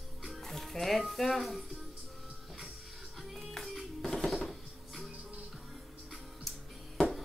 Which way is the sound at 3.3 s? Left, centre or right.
Centre.